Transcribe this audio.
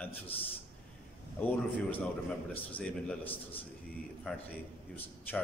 And it was, older viewers now remember this, it was Eamon Lillis. He apparently was charged.